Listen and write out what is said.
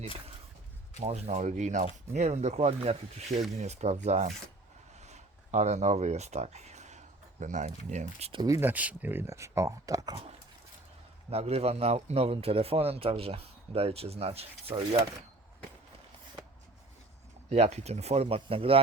Można oryginał. Nie wiem dokładnie, jaki tu siedzi, nie sprawdzałem. Ale nowy jest taki. Bynajmniej nie wiem, czy to widać, czy nie widać. O, tak o. Nagrywam nowym telefonem, także dajcie znać, co i jak. Jaki ten format nagrania.